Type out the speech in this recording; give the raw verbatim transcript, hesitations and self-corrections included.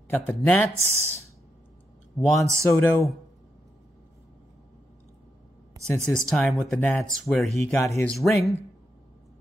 Got the Nats, Juan Soto, since his time with the Nats where he got his ring.